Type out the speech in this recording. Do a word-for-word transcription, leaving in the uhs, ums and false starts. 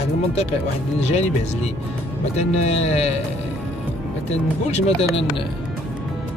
المنطقة، واحد الجانب هزلي. مثلا ما تنقولش مثلا.